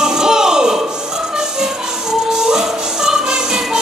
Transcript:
Ho!